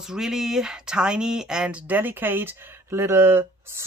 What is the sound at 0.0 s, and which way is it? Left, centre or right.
Speech, centre.